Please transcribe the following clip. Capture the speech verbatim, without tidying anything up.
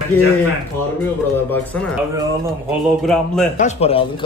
Parlıyor buralar, baksana. Abi oğlum, hologramlı. Kaç para aldın?